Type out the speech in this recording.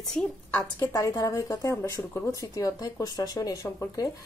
আজকে তারই ধারাবাহিকতায় আমরা শুরু করব তৃতীয় অধ্যায় কোষ রসায়ন। এ সম্পর্কে।